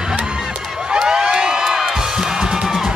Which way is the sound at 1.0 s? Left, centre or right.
Right.